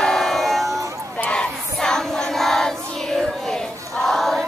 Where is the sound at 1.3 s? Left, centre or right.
Centre.